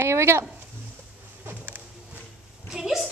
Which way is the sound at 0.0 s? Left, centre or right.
Right.